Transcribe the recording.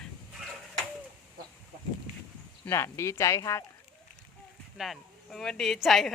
นั่นดีใจคัก นั่น มันดีใจ